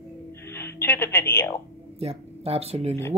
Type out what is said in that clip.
to the video. Yep, absolutely.